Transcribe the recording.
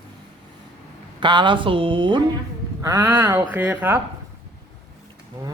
กาลสูร โอเคครับ